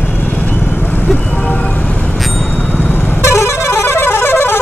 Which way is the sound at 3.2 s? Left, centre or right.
Left.